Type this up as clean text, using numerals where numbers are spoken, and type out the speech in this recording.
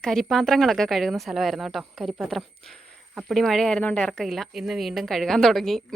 കരിപ്പാത്രങ്ങളൊക്കെ കഴുകുന്ന സ്ഥലമായിരുന്നു കേട്ടോ. കരിപ്പാത്രം അപ്പടി മഴയായിരുന്നോണ്ട് ഇറക്കമില്ല. ഇന്ന് വീണ്ടും കഴുകാൻ തുടങ്ങി.